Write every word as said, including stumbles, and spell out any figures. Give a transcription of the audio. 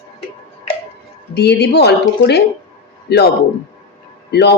দিয়ে দিব অল্প করে লবণ। লবণ।